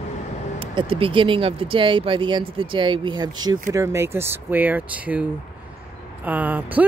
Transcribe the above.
At the beginning of the day, by the end of the day, we have Jupiter make a square to Pluto.